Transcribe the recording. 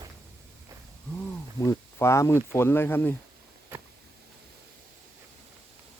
โอ้มืดฟ้ามืดฝนเลยครับนี่